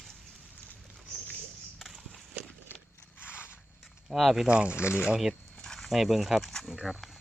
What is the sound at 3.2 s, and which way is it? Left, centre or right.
Biting, left.